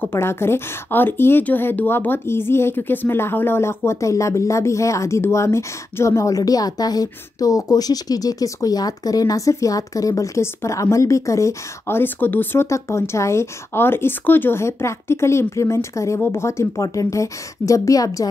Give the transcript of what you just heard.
को पढ़ा करें। और ये जो है दुआ बहुत ईजी है क्योंकि इसमें ला हौला वला कुव्वता इल्ला बिल्लाह भी है आधी दुआ में, जो हमें ऑलरेडी आता है। तो कोशिश कीजिए कि इसको याद करें, ना सिर्फ याद करें बल्कि इस पर अमल भी करें और इसको दूसरों तक पहुंचाएं और इसको जो है प्रैक्टिकली इम्प्लीमेंट करें, वो बहुत इंपॉर्टेंट है। जब भी आप जाएँ।